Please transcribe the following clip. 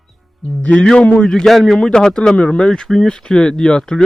Geliyor muydu gelmiyor muydu hatırlamıyorum. Ben 3100 kile diye hatırlıyorum.